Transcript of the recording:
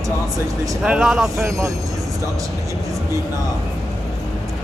Tatsächlich Lala Fellmann. Dieses Dungeon in diesem Gegner.